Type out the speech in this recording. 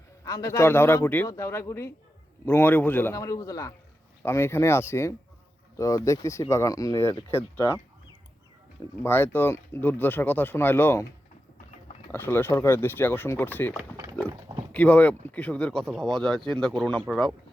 চরধাওরাকুটি। চরধাওরাকুটি, রৌমারী উপজেলা। উপজেলা। আমি এখানে আছি, তো দেখতেছি বাগানের ক্ষেতটা। ভাই তো দুর্দশার কথা শোনাইলো, আসলে সরকারের দৃষ্টি আকর্ষণ করছি, কিভাবে কৃষকদের কথা ভাবা যায় চিন্তা করুন আপনারাও।